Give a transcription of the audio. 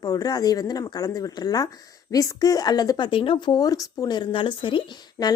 Powder அதை வந்து நம்ம கலந்து விட்டுறலாம். விஸ்கு அல்லது பார்த்திங்கன்னா ஃபோர்க் ஸ்பூன் இருந்தாலும் சரி, நல்லா.